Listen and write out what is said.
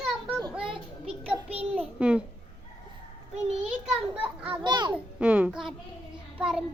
കമ്പ് പിക്കപ്പിന്ന്. പിന്നെ ഈ കമ്പ് അവിടെ. പറമ്പിൽ.